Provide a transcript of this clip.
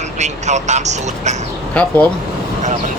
วิ่งเข้าตามสูตรนะ ครับผม มัน